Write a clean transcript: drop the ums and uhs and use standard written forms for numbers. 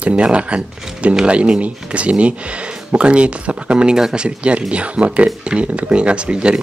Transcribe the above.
Jendela kan, jendela ini nih ke sini, bukannya tetap akan meninggalkan sidik jari, dia memakai ini untuk meninggalkan sidik jari.